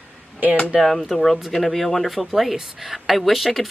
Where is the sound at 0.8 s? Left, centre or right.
Centre.